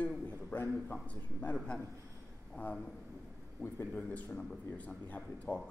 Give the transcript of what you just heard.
We have a brand new composition of matter patent. We've been doing this for a number of years, and I'd be happy to talk.